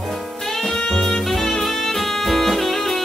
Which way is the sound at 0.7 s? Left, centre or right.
Centre.